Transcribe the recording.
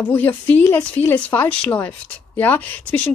Wo hier vieles, vieles falsch läuft, ja, zwischen